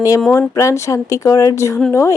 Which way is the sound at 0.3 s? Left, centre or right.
Left.